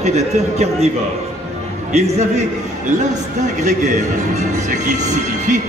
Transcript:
Prédateurs carnivores. Ils avaient l'instinct grégaire, ce qui signifie